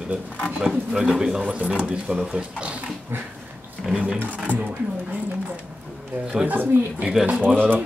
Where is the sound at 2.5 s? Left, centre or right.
Right.